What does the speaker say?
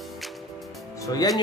So yan.